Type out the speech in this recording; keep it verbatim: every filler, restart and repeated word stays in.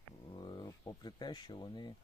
Е, Попри те, що вони.